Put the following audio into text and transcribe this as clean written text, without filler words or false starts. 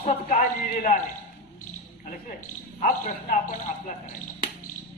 असंच का लिहिलेलं आहे? लक्षात आहे? हा प्रश्न आपण आपला करायचा.